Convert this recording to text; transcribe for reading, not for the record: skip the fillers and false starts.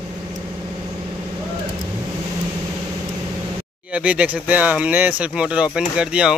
ये अभी देख सकते हैं हमने self motor open कर दिया हूँ।